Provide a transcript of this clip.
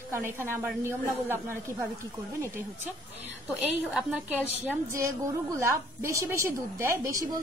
কারণ এখানে আমার নিয়ম না বললে আপনারা কিভাবে কি করবেন, এটাই হচ্ছে। তো এই আপনার ক্যালসিয়াম, যে গরুগুলা বেশি বেশি দুধ দেয়, বেশি বলতে